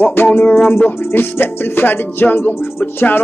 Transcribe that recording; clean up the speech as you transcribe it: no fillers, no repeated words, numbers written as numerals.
Wanna rumble and step inside the jungle, but y'all.